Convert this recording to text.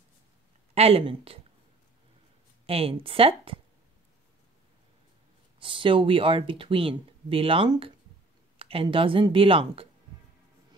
Element and set. So we are between belong and doesn't belong.